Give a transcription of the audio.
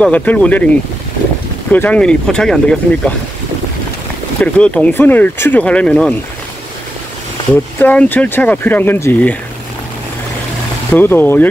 가 들고 내린 그 장면이 포착이 안 되겠습니까? 그래서 그 동선을 추적하려면은 어떠한 절차가 필요한 건지 그것도.